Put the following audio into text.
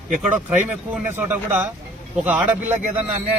ఎక్కడో క్రైమ్ ఎక్కువ ఉండే చోట కూడా ఒక ఆడపిల్లకి ఏదన్నా అన్యాయం.